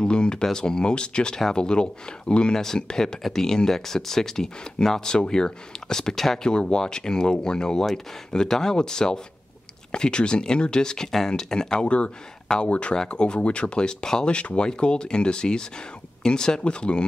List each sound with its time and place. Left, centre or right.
0.0 s speech: left
6.5 s speech: left
12.6 s speech: left
12.9 s speech: left